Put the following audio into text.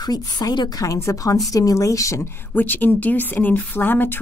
Cytokines upon stimulation, which induce an inflammatory